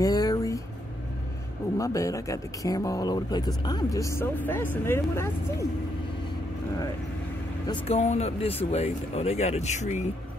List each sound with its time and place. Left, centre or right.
0.0 s a sound: centre
1.8 s speech: centre
7.6 s speech: left